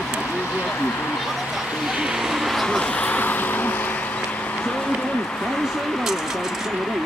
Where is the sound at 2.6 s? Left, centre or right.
Centre.